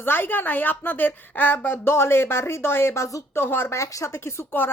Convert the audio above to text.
জায়গা নাই আপনাদের দলে বা হৃদয়ে বা যুক্ত হওয়ার বা একসাথে কিছু করার।